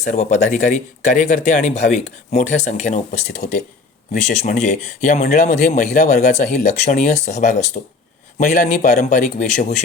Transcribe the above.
सर्व पदाधिकारी, कार्यकर्ते आणि भाविक मोठ्या संख्येनं उपस्थित होते. विशेष म्हणजे या मंडळामध्ये महिला वर्गाचाही लक्षणीय सहभाग असतो. महिलांनी पारंपरिक वेशभूषेत.